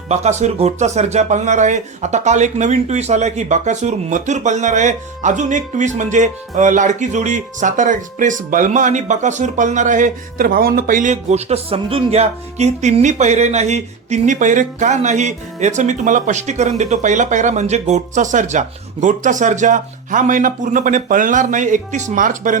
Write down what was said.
बकासूर घोटचा सर्जा पळणार आहे. आता काल एक नवीन ट्विस्ट आला की बकासूर मथुर पळणार आहे. अजून एक ट्विस्ट म्हणजे लाडकी जोडी सातारा एक्सप्रेस बलमा आणि बकासूर पळणार आहे. तर भावांनो, पहिली एक गोष्ट समजून घ्या की हे तिन्ही पैरे नाही. तिन्ही पैरे का नाही याचं मी तुम्हाला स्पष्टीकरण देतो. पहिला पैरा म्हणजे घोटचा सर्जा. घोटचा सर्जा हा महिना पूर्णपणे पळणार नाही 31 मार्च पर्यंत.